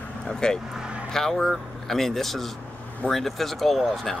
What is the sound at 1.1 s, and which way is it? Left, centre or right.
Speech, centre.